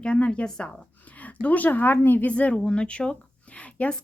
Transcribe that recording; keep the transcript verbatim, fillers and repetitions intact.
Я нав'язала. Дуже гарний візеруночок. Я